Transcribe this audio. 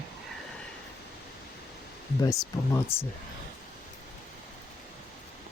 Bez pomocy.